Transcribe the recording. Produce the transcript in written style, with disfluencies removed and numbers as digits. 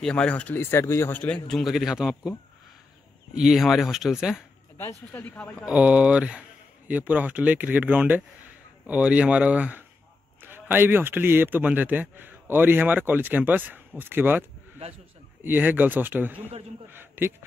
ये हमारे हॉस्टल, इस साइड को ये हॉस्टल है, जूम करके दिखाता हूँ आपको। ये हमारे हॉस्टल्स हैं और ये पूरा हॉस्टल है, क्रिकेट ग्राउंड है। और ये हमारा, हाँ ये भी हॉस्टल ही है, अब तो बंद रहते हैं। और ये हमारा कॉलेज कैंपस, उसके बाद ये है गर्ल्स हॉस्टल, ठीक।